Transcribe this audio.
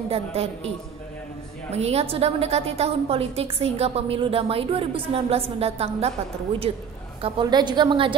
Dan TNI. Mengingat sudah mendekati tahun politik sehingga pemilu damai 2019 mendatang dapat terwujud. Kapolda juga mengajak